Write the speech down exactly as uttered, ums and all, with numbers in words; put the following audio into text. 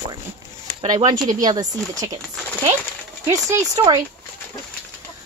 For me. But I want you to be able to see the chickens, okay? Here's today's story.